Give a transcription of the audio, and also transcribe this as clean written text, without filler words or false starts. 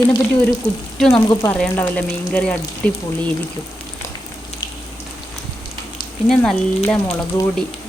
ഇതിനെപ്പറ്റി ഒരു കുറ്റവും നമുക്ക് പറയണ്ടാവില്ല. മീൻകറി അടിപൊളിയായിരിക്കും. പിന്നെ നല്ല മുളക് പൊടി.